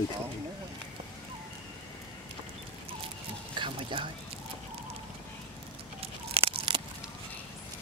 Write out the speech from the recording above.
ខំឲ្យហើយ។